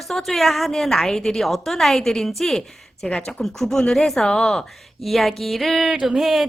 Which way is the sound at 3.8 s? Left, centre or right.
Left.